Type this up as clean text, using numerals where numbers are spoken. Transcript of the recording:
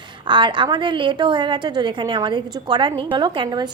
আর আমাদের লেটও হয়ে গেছে, তো যেখানে আমাদের কিছু করার নেই। চলো ক্যান্টনমেন্ট।